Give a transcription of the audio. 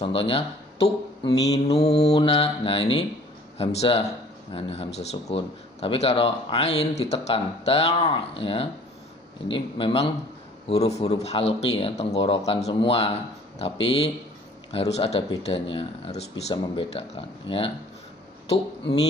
Contohnya tu'minuna. Nah, ini hamzah. Nah, ini hamzah sukun. Tapi kalau ain ditekan ta ya. Ini memang huruf-huruf halqi ya, tenggorokan semua, tapi harus ada bedanya, harus bisa membedakan ya. Tu'minuna.